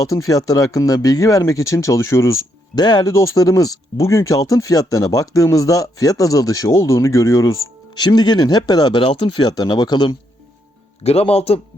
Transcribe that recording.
Altın fiyatları hakkında bilgi vermek için çalışıyoruz. Değerli dostlarımız, bugünkü altın fiyatlarına baktığımızda fiyat azalışı olduğunu görüyoruz. Şimdi gelin hep beraber altın fiyatlarına bakalım. Gram altın.